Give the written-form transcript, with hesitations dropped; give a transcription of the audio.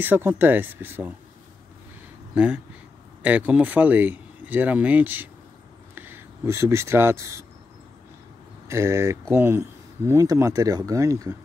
Isso acontece, pessoal, né? É como eu falei, geralmente os substratos com muita matéria orgânica.